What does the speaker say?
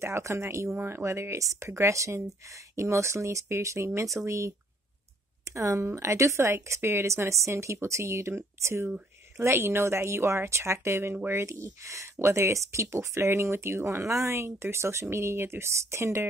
The outcome that you want, whether it's progression emotionally, spiritually, mentally. I do feel like Spirit is going to send people to you to let you know that you are attractive and worthy, whether it's people flirting with you online, through social media, through Tinder.